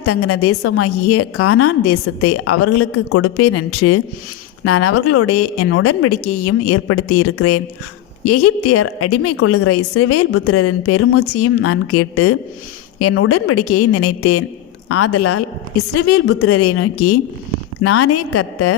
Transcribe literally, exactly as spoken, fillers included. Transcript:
தங்கின தேசமாகிய கானான் தேசத்தை அவர்களுக்கு கொடுப்பேன் என்று நான் அவர்களோடே என் உடன்படிக்கையையும் ஏற்படுத்தியிருக்கிறேன். எகிப்தியர் அடிமை கொள்ளுகிற இஸ்ரவேல் புத்திரரின் பெருமூச்சையும் நான் கேட்டு என் உடன்படிக்கையை நினைத்தேன். ஆதலால் இஸ்ரவேல் புத்திரரை நோக்கி, நானே கர்த்தர்.